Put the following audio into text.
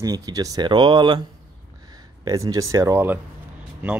Aqui de acerola. Pezinho de acerola não